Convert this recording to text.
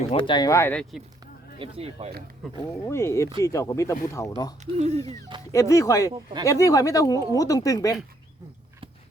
หัวใจไหวได้คลิป FC ข่อยนะ โอ้ย FC เจ้าก็มีแต่ผู้เฒ่าเนาะ FC ข่อย FC ข่อยมีแต่หูหูตึงๆเป็น